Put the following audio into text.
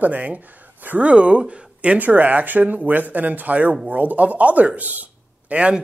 Happening through interaction with an entire world of others and